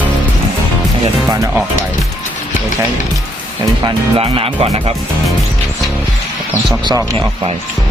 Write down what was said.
ให้ยาสีฟันออกไป โดยใช้ ยาสีฟันล้างน้ำก่อนนะครับ ตรงซอกๆเนี่ยออกไป